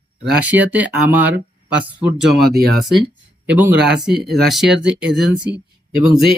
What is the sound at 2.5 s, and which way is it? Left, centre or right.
Speech, right.